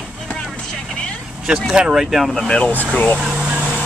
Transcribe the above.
Just had it right down in the middle is cool.